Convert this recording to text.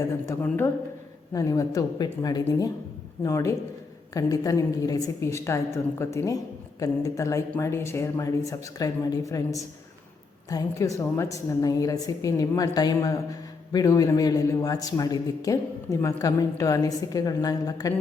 ಅದನ್ನು ತೊಗೊಂಡು ನಾನಿವತ್ತು ಉಪ್ಪಿಟ್ಟು ಮಾಡಿದ್ದೀನಿ ನೋಡಿ. ಖಂಡಿತ ನಿಮ್ಗೆ ಈ ರೆಸಿಪಿ ಇಷ್ಟ ಆಯಿತು ಅನ್ಕೋತೀನಿ. ಖಂಡಿತ ಲೈಕ್ ಮಾಡಿ, ಶೇರ್ ಮಾಡಿ, ಸಬ್ಸ್ಕ್ರೈಬ್ ಮಾಡಿ friends. Thank you so much ನನ್ನ ಈ ರೆಸಿಪಿ ನಿಮ್ಮ ಟೈಮ್ ಬಿಡುವಿನ ವೇಳೆಯಲ್ಲಿ ವಾಚ್ ಮಾಡಿದ್ದಕ್ಕೆ. ನಿಮ್ಮ ಕಮೆಂಟು, ಅನಿಸಿಕೆಗಳನ್ನ ಎಲ್ಲ ಖಂಡಿತ.